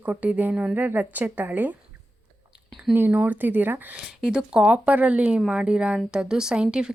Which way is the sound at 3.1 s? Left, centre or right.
Right.